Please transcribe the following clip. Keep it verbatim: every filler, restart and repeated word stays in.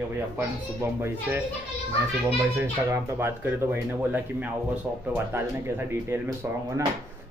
भाई अपन शुभम भाई से, मैं शुभम भाई से इंस्टाग्राम पे बात करी तो भाई ने बोला कि मैं आऊँगा शॉप पे, बता देना कैसा डिटेल में सॉन्ग हो ना।